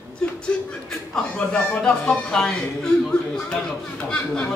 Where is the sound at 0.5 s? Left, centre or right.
Centre.